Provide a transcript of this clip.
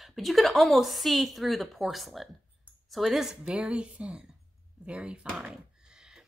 But you can almost see through the porcelain. So it is very thin, very fine.